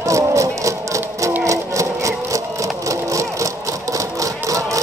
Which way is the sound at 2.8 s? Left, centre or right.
Right.